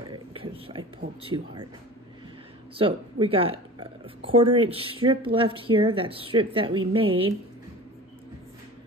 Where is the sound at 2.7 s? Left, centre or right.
Centre.